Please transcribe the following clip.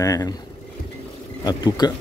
А тук.